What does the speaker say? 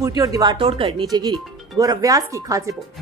फूटी और दीवार तोड़कर नीचे गिरी। गौरव व्यास की खास रिपोर्ट।